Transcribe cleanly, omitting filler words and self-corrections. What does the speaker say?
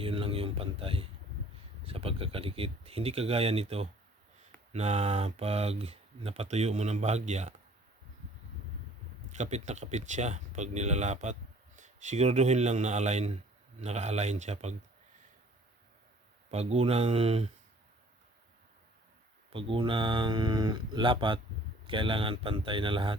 Yun lang yung pantay sa pagkakadikit. Hindi kagaya nito na pag napatuyo mo ng bahagya, kapit na kapit siya pag nilalapat. Siguraduhin lang na align, naka-align siya pag unang lapat, kailangan pantay na lahat.